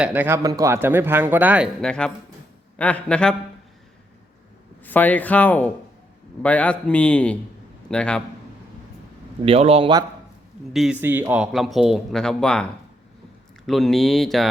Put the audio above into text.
นะครับ มันก็อาจจะไม่พังก็ได้นะครับ อ่ะนะครับ ไฟเข้า bias มี นะครับ เดี๋ยวลองวัด DC ออกลำโพงนะครับว่า รุ่นนี้จะ